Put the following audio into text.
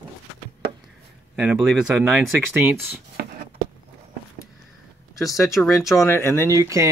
And I believe it's a 9/16. Just set your wrench on it, and then you can